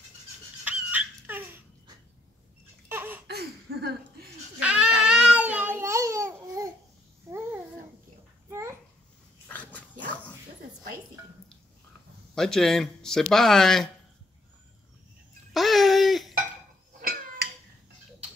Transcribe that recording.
Grandma Patty being silly. So cute. Yeah, this is spicy. Bye, Jane. Say bye. Bye.